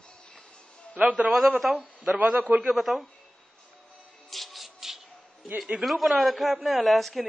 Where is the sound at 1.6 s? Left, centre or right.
Centre.